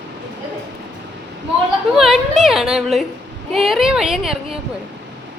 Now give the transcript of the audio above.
വണ്ടിയാണ് ഇവള്. കേറിയ വഴി അങ്ങ് ഇറങ്ങിയാ പോരെ.